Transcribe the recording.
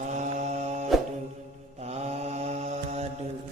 Sādhu, sādhu.